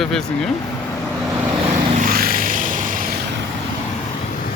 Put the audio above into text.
Facing.